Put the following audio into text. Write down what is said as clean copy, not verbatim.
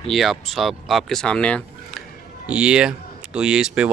ये आप सब आपके सामने है, ये है। तो ये इस पर।